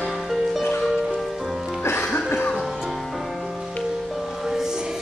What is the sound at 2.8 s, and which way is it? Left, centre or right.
Music, centre.